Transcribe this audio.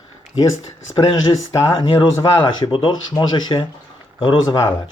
Jest sprężysta, nie rozwala się, bo dorsz może się rozwalać.